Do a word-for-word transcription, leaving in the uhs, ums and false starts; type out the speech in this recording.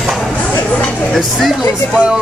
And Siegel's by